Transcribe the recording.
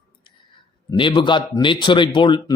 நேபுகாத்நேச்சரை போல்.